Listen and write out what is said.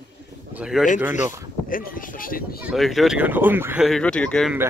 Solche Leute gehören doch. Endlich versteht mich. Solche Leute gehören um. Solche Leute gehören.